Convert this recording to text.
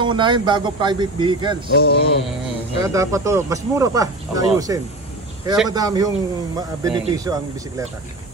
Unahin bago private vehicles. Oo. Kaya dapat to, mas mura pa na ayusin. Kaya madami yung benepisyo ang bisikleta.